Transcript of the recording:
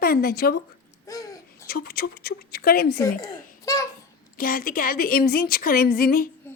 Benden çabuk. Çabuk çabuk çabuk çıkar emzini. Geldi geldi, emzini çıkar emzini.